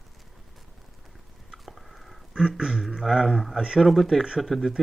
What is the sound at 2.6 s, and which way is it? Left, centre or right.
Speech, centre.